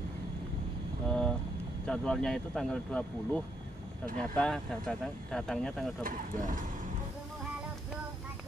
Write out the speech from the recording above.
Jadwalnya itu tanggal 20, ternyata datangnya tanggal 22.